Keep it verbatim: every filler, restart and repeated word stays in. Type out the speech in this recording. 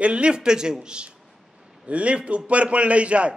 એ lift જેવું છે. Lift ઉપર પણ લઈ જાય.